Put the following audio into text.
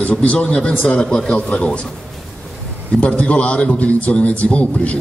Bisogna pensare a qualche altra cosa, in particolare l'utilizzo dei mezzi pubblici.